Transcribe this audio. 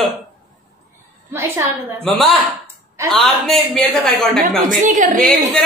मैं इशारा कर रहा। मम्मा आपने मेरे साथ आई कांटेक्ट में कुछ नहीं कर रही। मेरी तरफ।